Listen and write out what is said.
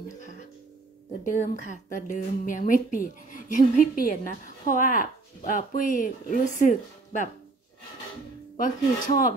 นะคะ ตัวเดิมค่ะตัวเดิมยังไม่เปลี่ยนยังไม่เปลี่ยนนะเพราะว่า ปุ้ยรู้สึกแบบ ก็คือชอบ